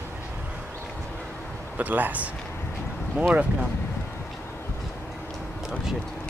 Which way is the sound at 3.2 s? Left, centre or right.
Centre.